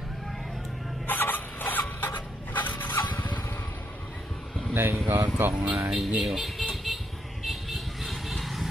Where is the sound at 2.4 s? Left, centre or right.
Left.